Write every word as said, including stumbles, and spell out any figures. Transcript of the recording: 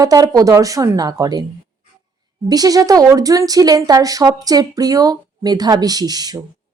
তার প্রদর্শন না করেন। বিশেষত অর্জুন ছিলেন তার সবচেয়ে প্রিয় মেধাবী শিষ্য।